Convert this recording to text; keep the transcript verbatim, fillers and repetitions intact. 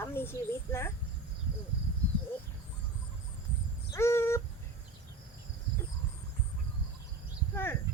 มีชีวิตนะ นี่ นี่ อึ๊บ นั่น